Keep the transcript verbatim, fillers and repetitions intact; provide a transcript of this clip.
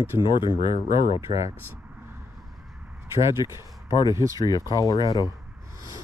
Northern Railroad tracks. Tragic part of history of Colorado.